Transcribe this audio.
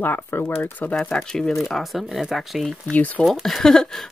Lot for work, so that's actually really awesome, and it's actually useful.